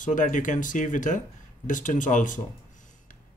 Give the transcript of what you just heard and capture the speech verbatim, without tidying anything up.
so that you can see with a distance also.